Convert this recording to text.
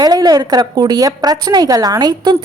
வேலையில இருக்கக்கூடிய பிரச்சனைகள் அனைத்தும்.